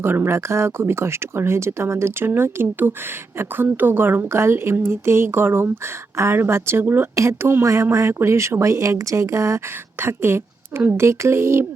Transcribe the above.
গরম রাখা খুবই কষ্টকর হয়ে যেত আমাদের জন্য। কিন্তু এখন তো গরমকাল, এমনিতেই গরম, আর বাচ্চাগুলো এত মায়া মায়া করে সবাই এক জায়গা থাকে, দেখলেই।